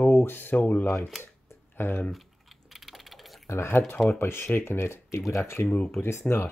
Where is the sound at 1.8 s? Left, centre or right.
Left.